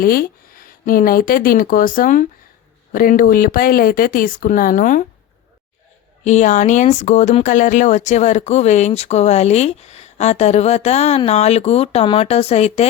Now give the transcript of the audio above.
నేనైతే దీనికోసం 2 ఉల్లిపాయలు అయితే తీసుకున్నాను. ఈ ఆనియన్స్ గోధుమ కలర్లో వచ్చే వరకు వేయించుకోవాలి. ఆ తరువాత 4 టమాటోస్ అయితే.